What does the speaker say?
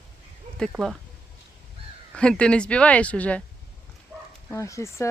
Втекла. Ти не співаєш уже? Ох, і.